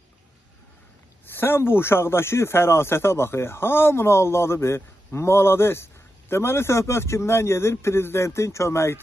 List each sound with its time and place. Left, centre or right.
1.2 s speech: left